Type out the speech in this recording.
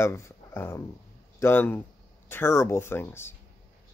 Have done terrible things.